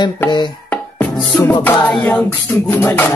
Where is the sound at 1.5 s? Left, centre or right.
Left.